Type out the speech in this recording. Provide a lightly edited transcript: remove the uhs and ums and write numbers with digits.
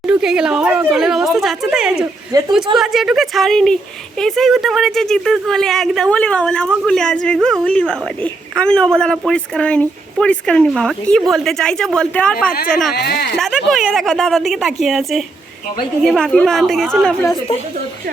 ঢুকে গেলাম, আমার গলের অবস্থা যাচ্ছে তাই আজ পুচকু আজ এটুকু ছাড়িনি, এসেই উঠতে পড়েছে জিতুর কোলে একদম। বলি বাবা, আমার কোলে আসবে গো, বলি বাবা রে। আমি নেবো, দাঁড়া, পরিষ্কার হয়নি, পরিষ্কার হয়নি। বাবা কি বলতে চাইছে বলতে আর পারছে না। দাদা কই? এ দেখো দাদার দিকে তাকিয়ে আছে। বাপি মা আনতে গেছিল রাস্তায়।